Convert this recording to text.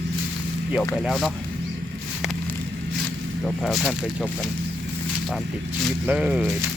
เกี่ยวไปแล้วเนาะ เราพาท่านไปชมกัน ตามติดชีวิตเลย